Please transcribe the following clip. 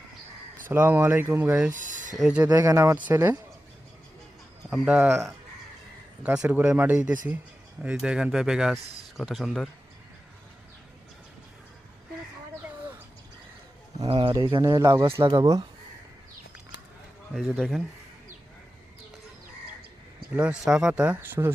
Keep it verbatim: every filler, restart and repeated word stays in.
সালামু আলাইকুম গাইস, এই যে দেখেন আমার ছেলে, আমরা গাছের গোড়ায় মাটি দিতেছি। এই দেখেন পেঁপে গাছ কত সুন্দর। আর এইখানে লাউ গাছ লাগাবো। এই যে দেখেন, এগুলো চা পাতা।